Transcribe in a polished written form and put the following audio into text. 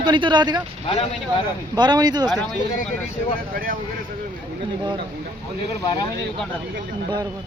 दुकान इथं राहते का? 12 महिने, 12 महिने. 12 महिने इथंच असते. 12 महिने दुकान राहते. बरं. आमच्याकडे 12 महिने दुकान राहते. बरं.